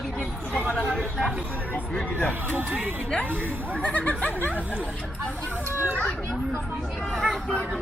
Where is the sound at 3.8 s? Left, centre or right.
Left.